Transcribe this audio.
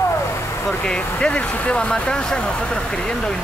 Porque desde el SUTEBA Matanza, nosotros creyendo en